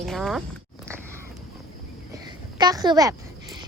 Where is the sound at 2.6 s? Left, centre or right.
Centre.